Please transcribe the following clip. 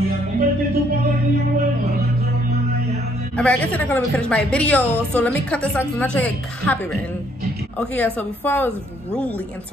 All right, I guess I'm not gonna finish my video, so let me cut this out because I'm not trying to get copywritten. Okay, yeah, so before I was rudely interrupted.